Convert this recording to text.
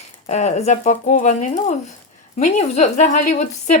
Запакований. Ну, мені взагалі от все.